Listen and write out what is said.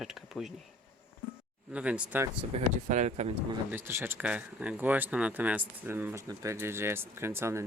Troszeczkę później. No więc tak sobie chodzi farelka, więc może być troszeczkę głośno, natomiast można powiedzieć, że jest kręcony.